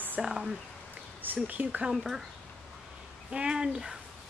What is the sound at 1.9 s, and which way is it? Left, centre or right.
Speech, centre.